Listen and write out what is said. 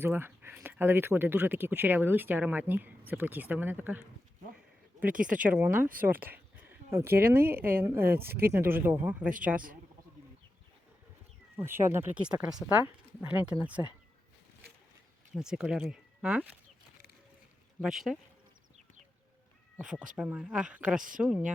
Але відходить дуже такі кучеряві листя ароматні. Це плетіста в мене така. Плетіста червона, сорт утеряний, квітне дуже довго, весь час. Ось ще одна плетіста красота. Гляньте на це. На ці кольори. А? Бачите? О, фокус поймаю. Ах, красуня.